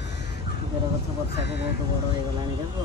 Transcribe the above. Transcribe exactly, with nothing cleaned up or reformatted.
ବେଲ ଗଛ ବର୍ଷାକୁ ବହୁତ ବଡ଼ ହେଇଗଲାଣି ଦେଖ।